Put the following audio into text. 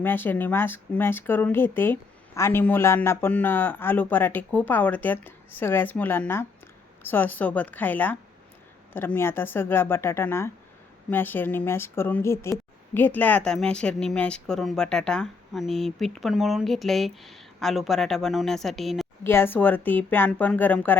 मॅशरने mash करून घेते. आणि मुलांना पण आलू पराठे खूप आवडतात, सगळ्याच मुलांना सॉससोबत खायला. तर मी आता सगळा बटाटा ना मॅशरने मॅश करून घेतला आहे. आता मॅशरने मॅश करून बटाटा आणि पीठ पण मळून घेतलं आहे आलू पराठा बनवण्यासाठी. गॅसवरती पॅन पण गरम करा.